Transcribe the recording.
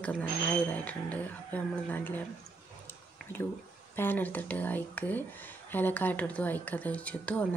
ഒക്കെ നന്നായി ഇതായിട്ടുണ്ട്. അപ്പോൾ നമ്മൾ നല്ല ഒരു പാൻ എടുത്തിട്ട് അതിക്ക് ഏലക്കായ ഇട്ടെടുത്തു, അതിക്ക് അത് ഒഴിച്ചിട്ടു.